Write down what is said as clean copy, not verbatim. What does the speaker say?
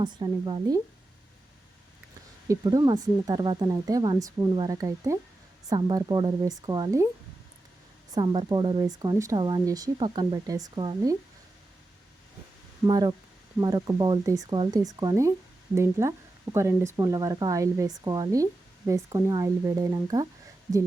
మసలనివ్వాలి. ఇప్పుడు మసిలిన తర్వాతనైతే 1 స్పూన్ వరకు అయితే సాంబార్ పౌడర్ వేసుకోవాలి. సాంబార్ పౌడర్ వేసుకొని స్టవ్ ఆన్ చేసి పక్కన పెట్టేసుకోవాలి. మరొక బౌల్ తీసుకోవాలి. తీసుకొని దీంట్లో ఒక 2 స్పూన్ల వరకు ఆయిల్ వేసుకోవాలి. వేసుకొని ఆయిల్ వేడైనాక.